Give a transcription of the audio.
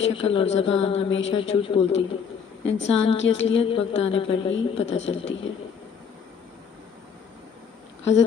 शक्ल और ज़बान हमेशा झूठ बोलती है। इंसान की असलियत वक्त आने पर ही पता चलती है। हज़रत।